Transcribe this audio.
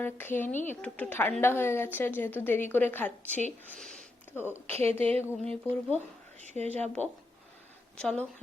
খেয়ে নিই, একটু একটু ঠান্ডা হয়ে গেছে যেহেতু দেরি করে খাচ্ছি, তো খেয়ে দিয়ে ঘুমিয়ে পড়বো, শুয়ে যাব। চলো।